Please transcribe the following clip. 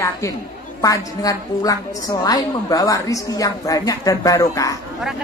Yakin panjenengan pulang selain membawa rizki yang banyak dan barokah.